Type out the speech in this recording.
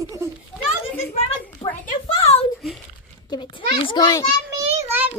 No, this is Grandma's brand new phone. Give it. He's going. Let me.